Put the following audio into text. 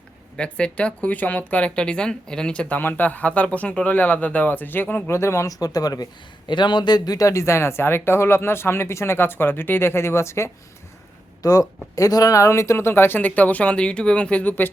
Back সাইডটা খুবই চমৎকার একটা ডিজাইন। এটা নিচে দামানটা, হাতার পোষণ টোটালি আলাদা দেওয়া আছে, যে কোনো গ্রোদের মানুষ করতে পারবে। এটার মধ্যে দুইটা ডিজাইন আছে, আরেকটা হলো আপনার সামনে পিছনে কাজ করা, দুইটাই দেখাই দিব আজকে। তো এই ধরনের আরও নিত্য নতুন কালেকশন দেখতে অবশ্যই আমাদের ইউটিউব এবং ফেসবুক পেজ।